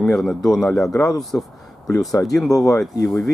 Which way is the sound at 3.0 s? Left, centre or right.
Centre.